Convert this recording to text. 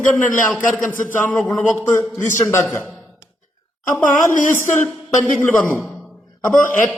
മുൻഗണനയുള്ള ആൾക്കാർക്കനുസരിച്ചാണല്ലോ ഗുണഭോക്തൃ ലിസ്റ്റ് ഉണ്ടാക്കുക. അപ്പൊ ആ ലിസ്റ്റിൽ പെൻഡിങ്ങിൽ വന്നു. അപ്പോൾ.